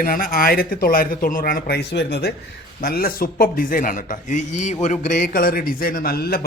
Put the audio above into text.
ആണ്. 1990 ആണ് പ്രൈസ് വരുന്നത്. നല്ല സൂപ്പർ ഡിസൈൻ ആണ് കേട്ടോ. ഈ ഒരു grey colour design നല്ല.